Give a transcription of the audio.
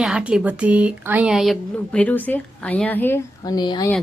આટલી બધી અહીંયા એક ભર્યું છે, અહીંયા છે અને અહીંયા.